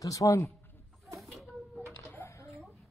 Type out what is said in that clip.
This one.